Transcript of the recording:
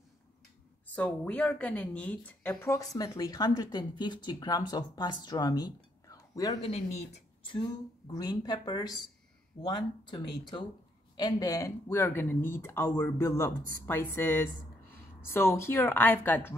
So we are gonna need approximately 150 grams of pastrami. We are gonna need 2 green peppers, 1 tomato, and then we are gonna need our beloved spices. So here I've got